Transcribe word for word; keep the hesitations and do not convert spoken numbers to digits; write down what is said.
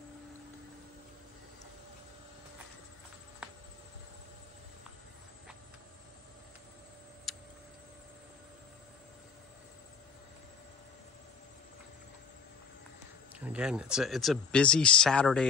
Again, it's a, it's a busy Saturday.